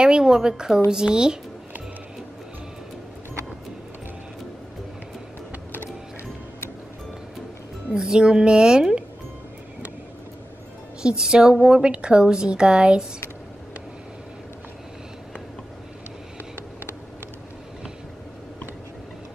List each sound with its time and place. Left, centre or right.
0.0 s speech: centre
8.2 s speech: centre
11.0 s speech: centre